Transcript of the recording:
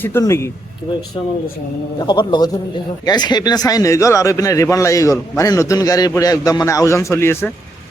চিটোৰ নেকি? কিবা এক্সট্ৰা মাল গৈছে মানে। ক'ৰবাত লগাই থৈ। গাইছ, সেইপিনে চাইন হৈ গ'ল আৰু এইপিনে ৰিবন লাগি গ'ল। মানে নতুন গাড়ীৰ পৰা একদম মানে আউজান চলি আছে।